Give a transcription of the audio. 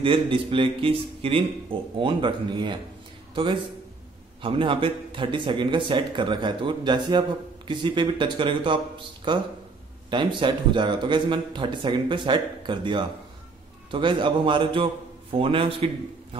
देर display की screen on रखनी है। तो गाइस हमने यहाँ पे 30 सेकेंड का सेट कर रखा है। तो जैसे ही आप किसी पे भी टच करेंगे तो आपका टाइम सेट हो जाएगा। तो गाइस मैंने 30 सेकेंड पे सेट कर दिया। तो गाइस अब हमारा जो फ़ोन है उसकी।